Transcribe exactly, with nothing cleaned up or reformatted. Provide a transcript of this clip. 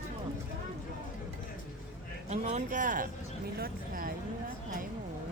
ทางโน้นก็มีรถขายเนื้อขายหมู